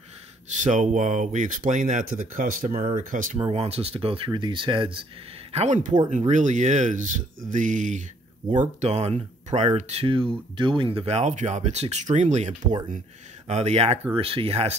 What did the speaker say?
So we explain that to the customer. The customer wants us to go through these heads. How important really is the work done prior to doing the valve job? It's extremely important. The accuracy has